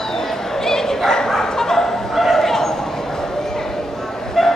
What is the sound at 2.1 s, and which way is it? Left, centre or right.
Bow-wow, centre.